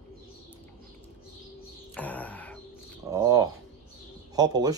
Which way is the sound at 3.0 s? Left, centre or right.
Centre.